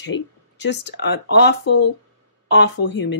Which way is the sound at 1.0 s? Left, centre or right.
Left.